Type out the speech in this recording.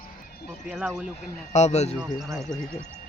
પેલા ઓલું કરી. આ બાજુ છે, હા, પછી.